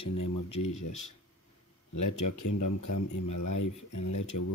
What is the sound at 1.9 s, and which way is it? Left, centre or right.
Speech, left.